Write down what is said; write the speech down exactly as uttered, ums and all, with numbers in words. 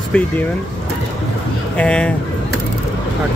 Speed Demon. And